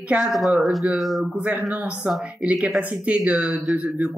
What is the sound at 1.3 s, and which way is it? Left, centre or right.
Speech, centre.